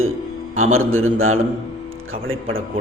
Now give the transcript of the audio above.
அமர்ந்திருந்தாலும் கவலைப்படக்கூடாது.